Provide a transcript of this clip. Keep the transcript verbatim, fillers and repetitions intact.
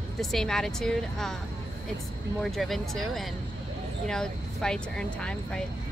The same attitude. Um, it's more driven too, and you know, fight to earn time, fight.